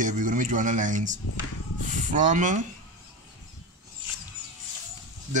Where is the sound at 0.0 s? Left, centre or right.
Centre.